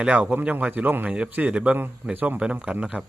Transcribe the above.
แล้วผมจังค่อยสิลงให้ FC ได้เบิ่งได้ชมไปนำกันนะครับ